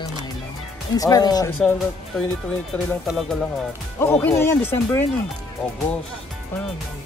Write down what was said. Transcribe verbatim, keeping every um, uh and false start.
Milo. Inspiration. Ah, isa na twenty twenty-three lang talaga lahat. Oh, okay na yan. December yun eh. August. Parang.